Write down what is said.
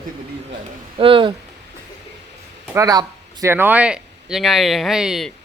ทึกดีเท่าไหร่แล้ว เออ ระดับเสียน้อยยังไงให้